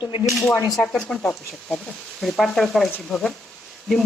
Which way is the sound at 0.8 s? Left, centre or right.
Centre.